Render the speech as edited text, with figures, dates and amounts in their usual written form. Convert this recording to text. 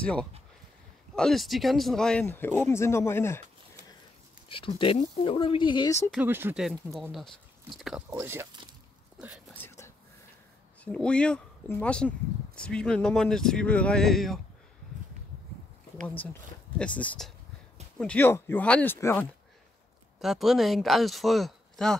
Ja, alles die ganzen Reihen. Hier oben sind noch meine Studenten oder wie die heißen. Ich glaube, Studenten waren das. Sieht gerade aus, ja. Nein, passiert. Sind auch hier in Massen. Zwiebeln, nochmal eine Zwiebelreihe hier. Wahnsinn. Es ist. Und hier, Johannisbeeren. Da drinnen hängt alles voll. Da.